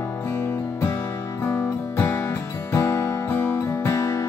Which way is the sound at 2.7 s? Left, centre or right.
Left.